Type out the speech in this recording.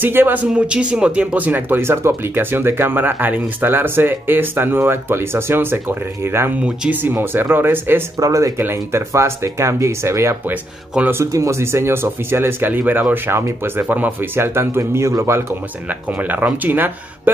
Si llevas muchísimo tiempo sin actualizar tu aplicación de cámara, al instalarse esta nueva actualización se corregirán muchísimos errores. Es probable de que la interfaz te cambie y se vea pues con los últimos diseños oficiales que ha liberado Xiaomi pues de forma oficial, tanto en MIUI Global como en la ROM china.